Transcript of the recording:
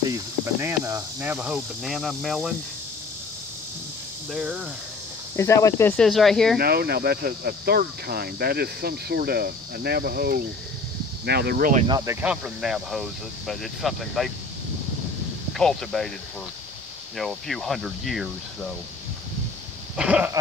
These Navajo banana melons there. Is that what this is right here? No, now that's a third kind. That is some sort of a Navajo. Now they're really not, they come from the Navajos, but it's something they cultivated for, you know, a few hundred years, so.